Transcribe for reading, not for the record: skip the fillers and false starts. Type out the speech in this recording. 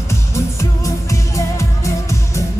Would you be landing?